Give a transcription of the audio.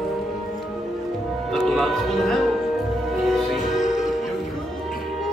But gloves will help. See, you're good.